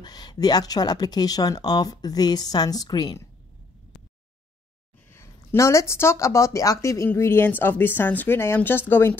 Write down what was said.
the actual application of this sunscreen. Now let's talk about the active ingredients of this sunscreen. I am just going